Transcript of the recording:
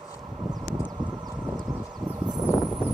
(no speech)